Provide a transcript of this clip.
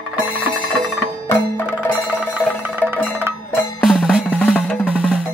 (no speech)